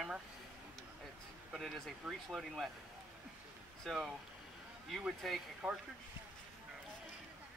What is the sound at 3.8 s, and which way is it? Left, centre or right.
Speech, centre.